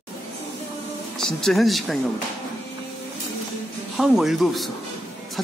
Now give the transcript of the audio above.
진짜 현지 식당인가 보다. 한국어 일도 없어.